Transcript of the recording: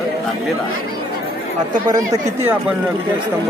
लागलेला आहे. आतापर्यंत किती आपण विजयस्तंभ?